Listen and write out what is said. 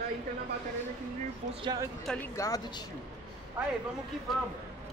Entra na batalha naquele nervoso, já tá ligado, tio. Aí, vamos que vamos.